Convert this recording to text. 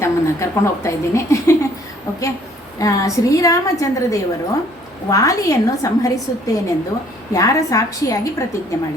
ತಮ್ಮನ್ನು ಕರ್ಕೊಂಡು ಹೋಗ್ತಾ ಇದ್ದೀನಿ. ಓಕೆ. ಶ್ರೀರಾಮಚಂದ್ರ ದೇವರು ವಾಲಿಯನ್ನು ಸಂಹರಿಸುತ್ತೇನೆಂದು ಯಾರ ಸಾಕ್ಷಿಯಾಗಿ ಪ್ರತಿಜ್ಞೆ ಮಾಡಿದರು?